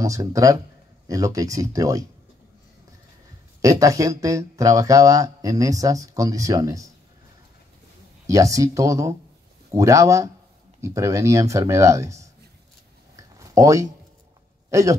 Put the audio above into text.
Vamos a entrar en lo que existe hoy. Esta gente trabajaba en esas condiciones y así todo curaba y prevenía enfermedades. Hoy ellos